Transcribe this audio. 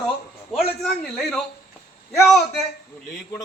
వాళ్ళు వచ్చినాక నేను లేను, ఏమవుద్ది? నువ్వు లేకుండా.